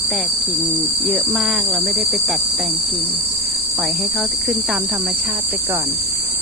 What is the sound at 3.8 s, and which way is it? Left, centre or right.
Cricket, centre.